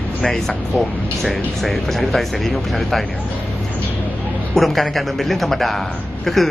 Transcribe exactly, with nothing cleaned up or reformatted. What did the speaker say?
ในสังคมเสรีเสรีประชาธิปไตยเสรีนิยมประชาธิปไตยเนี่ย อุดมการณ์ทางการเมืองเป็นเรื่องธรรมดาก็คือ